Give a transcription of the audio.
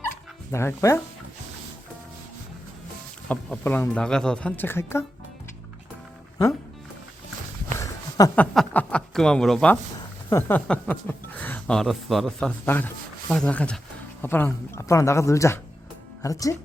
나갈 거야? 아빠랑 나가서 산책할까? 어? 그만 물어봐. 알았어, 알았어, 알았어. 나가자, 나가자, 나가자. 아빠랑 나가서 놀자. 알았지?